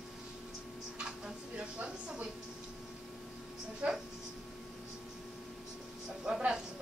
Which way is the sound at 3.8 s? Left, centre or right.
Right.